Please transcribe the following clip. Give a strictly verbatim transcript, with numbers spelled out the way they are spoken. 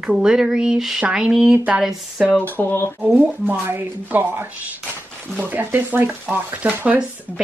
Glittery, shiny. That is so cool. Oh my gosh. Look at this like octopus.